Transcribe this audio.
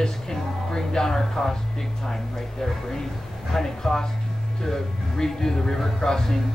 This can bring down our costs big time right there for any kind of cost to redo the river crossing.